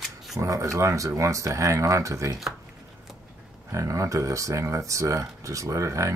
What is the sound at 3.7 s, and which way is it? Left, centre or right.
Speech, right.